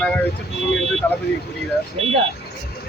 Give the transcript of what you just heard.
நாங்கள் வச்சிருக்கோம் என்று தளபதி கூறுகிறார்.